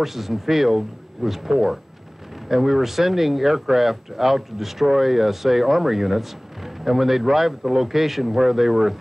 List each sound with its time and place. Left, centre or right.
0.0 s speech: centre